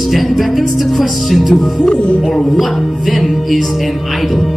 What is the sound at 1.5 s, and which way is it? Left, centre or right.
Speech, left.